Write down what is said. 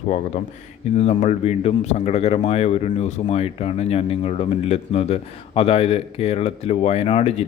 സ്വാഗതം. ഇന്ന് നമ്മൾ വീണ്ടും സങ്കടകരമായ ഒരു ന്യൂസുമായിട്ടാണ് ഞാൻ നിങ്ങളുടെ മുന്നിലെത്തുന്നത്. അതായത് കേരളത്തിൽ വയനാട്.